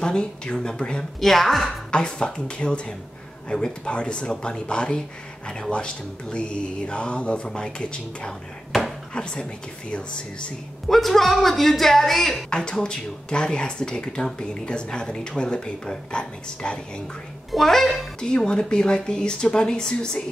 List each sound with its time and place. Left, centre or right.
0.0 s speech: centre
1.2 s speech: centre
1.9 s speech: centre
10.9 s speech: centre
12.4 s speech: centre
17.5 s speech: centre
18.2 s speech: centre